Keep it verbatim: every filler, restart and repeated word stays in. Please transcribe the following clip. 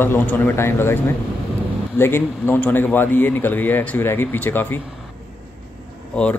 Launch होने में time लगा इसमें, लेकिन लॉन्च होने के बाद ये निकल गई है, एक्स रह गई पीछे काफ़ी। और।